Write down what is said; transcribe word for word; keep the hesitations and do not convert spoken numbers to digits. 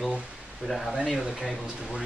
We don't have any other cables to worry.